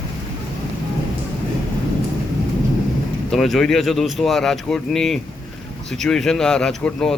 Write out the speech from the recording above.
તમે જોઈ રહ્યા છો દોસ્તો, આ રાજકોટની સિચ્યુએશન, આ રાજકોટનો.